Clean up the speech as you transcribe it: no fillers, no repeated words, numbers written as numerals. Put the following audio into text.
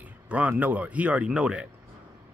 Bron know, he already know that.